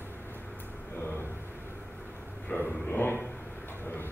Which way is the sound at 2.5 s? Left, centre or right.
Left.